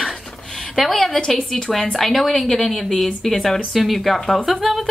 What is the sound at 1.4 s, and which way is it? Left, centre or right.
Speech, centre.